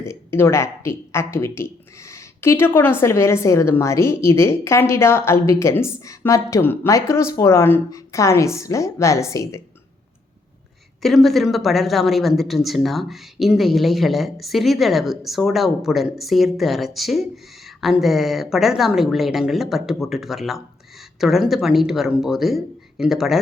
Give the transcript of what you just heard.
இதோட activity. Ketoconazole வேலை செய்கிறது மாதிரி இது கேண்டிடா அல்பிகன்ஸ் மற்றும் மைக்ரோஸ்போரான் கேனிஸில் வேலை செய்யுது. திரும்ப திரும்ப படர்தாமரை வந்துட்டு இருந்துச்சுன்னா இந்த இலைகளை சிறிதளவு சோடா உப்புடன் சேர்த்து அரைச்சி அந்த படர்தாமரை உள்ள இடங்களில் பட்டு போட்டுட்டு வரலாம். தொடர்ந்து பண்ணிட்டு வரும்போது இந்த படர்